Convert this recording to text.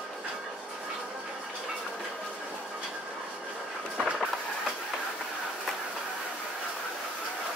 (no speech)